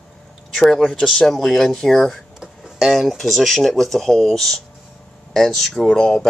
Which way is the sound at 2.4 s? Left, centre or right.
Centre.